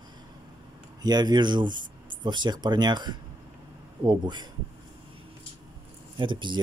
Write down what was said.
Я вижу во всех парнях обувь. Это пиздец.